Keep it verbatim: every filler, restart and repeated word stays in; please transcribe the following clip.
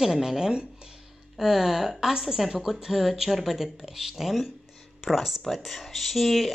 Mele, astăzi am făcut ciorbă de pește proaspăt și